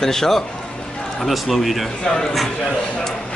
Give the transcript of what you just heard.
Finish up. I'm a slow eater.